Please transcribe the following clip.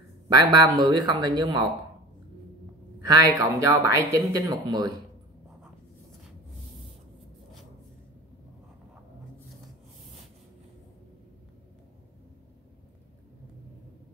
7 3 10 0 ta nhớ 1. 2 cộng cho 7 9 9 1 10.